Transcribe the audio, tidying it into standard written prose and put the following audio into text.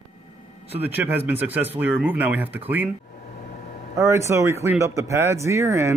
So the chip has been successfully removed. Now we have to clean. Alright, so we cleaned up the pads here, and